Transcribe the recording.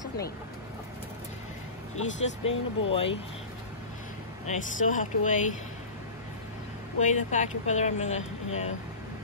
With me. He's just being a boy. I still have to weigh the fact of whether I'm gonna, you know,